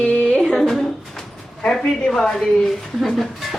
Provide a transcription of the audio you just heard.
Happy Diwali.